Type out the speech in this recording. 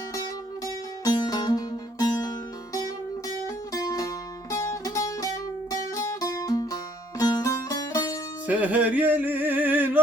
Seher yeli.